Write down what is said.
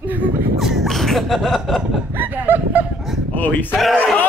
Oh, he said it.